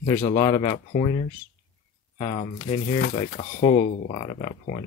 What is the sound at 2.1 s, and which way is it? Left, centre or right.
Speech, centre.